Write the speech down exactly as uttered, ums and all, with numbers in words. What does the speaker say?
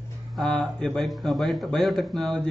Uh, a bio, bio, biotechnology.